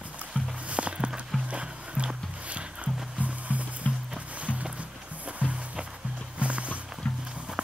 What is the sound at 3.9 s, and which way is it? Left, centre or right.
Music, left.